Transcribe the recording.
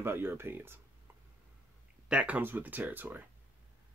About your opinions. That comes with the territory.